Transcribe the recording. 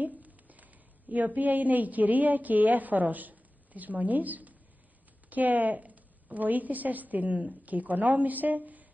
Η οποία είναι η κυρία και η έφορος της Μονής και βοήθησε και οικονόμησε.